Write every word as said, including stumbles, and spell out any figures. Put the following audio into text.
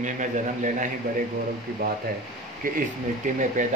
में जन्म लेना ही बड़े गौरव की बात है कि इस मिट्टी में पैदा।